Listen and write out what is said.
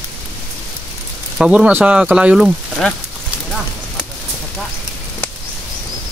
Pabor man sa kalayo long. Tara.